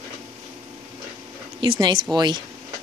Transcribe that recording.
He's a nice boy.